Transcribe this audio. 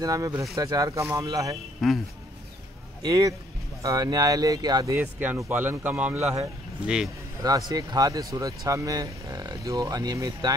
योजना में भ्रष्टाचार का मामला है, एक न्यायालय के आदेश के अनुपालन का मामला है जी। राष्ट्रीय खाद्य सुरक्षा में जो अनियमितताएं।